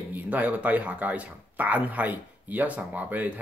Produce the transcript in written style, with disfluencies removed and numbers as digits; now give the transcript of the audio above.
仍然都係一個低下階層。但係而家神話俾你聽。